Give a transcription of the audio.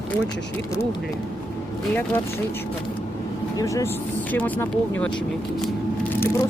Хочеш, і круглі, і як лапшичка, і вже з чимось наповнювачем якийсь. І просто.